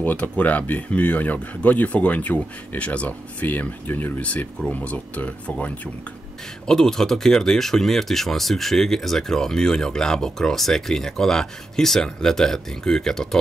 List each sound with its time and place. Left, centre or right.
0.4 s speech: left
3.9 s speech: left
4.2 s speech: left
6.7 s speech: centre